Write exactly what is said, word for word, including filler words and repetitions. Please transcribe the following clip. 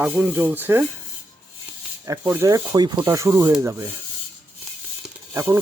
আগুন জ্বলছে, এক পর্যায়ে খই ফোটা শুরু হয়ে যাবে। এখন।